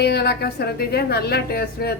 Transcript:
നിങ്ങളൊക്കെ ശ്രദ്ധിച്ച് നല്ല ടേസ്റ്റിൽ.